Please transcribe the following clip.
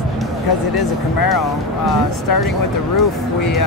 Because it is a Camaro, starting with the roof, we